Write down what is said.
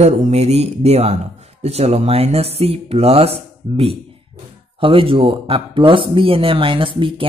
ઉમેરી દેવાનો. તો ચલો, minus C plus બી. હવે જુઓ, આ પ્લસ બી અને માઇનસ બી.